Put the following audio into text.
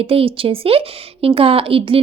అయితే ఇచ్చేసి ఇంకా ఇడ్లీ.